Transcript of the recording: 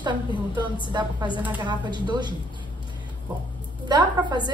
Está me perguntando se dá para fazer na garrafa de 2 litros. Bom, dá para fazer.